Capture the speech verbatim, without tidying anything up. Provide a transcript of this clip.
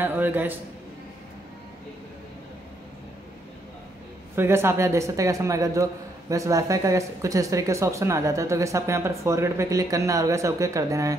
है। और गाइस फिर गाइस आप यहाँ देख सकते हैं गाइस हमारा जो गाइस वाईफाई का गाइस कुछ इस तरीके से ऑप्शन आ जाता है। तो गाइस आपको यहाँ पर फॉरवर्ड पे क्लिक करना है और गाइस ओके कर देना है।